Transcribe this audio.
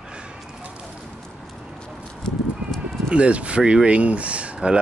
There's three rings. I love.